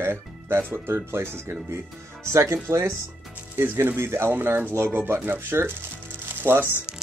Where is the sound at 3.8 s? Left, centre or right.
Right.